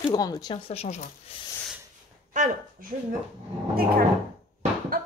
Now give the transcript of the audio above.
Plus grande, tiens, ça changera. Alors, je me décale. Hop.